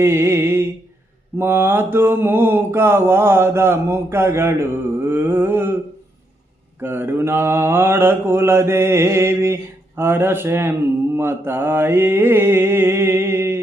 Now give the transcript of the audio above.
ಮಾತು ಮೂಕವಾದ ಮುಖಗಳು, ಕರುನಾಡ ಕುಲದೇವಿ ಹರಸೆಮ್ಮ ತಾಯಿ.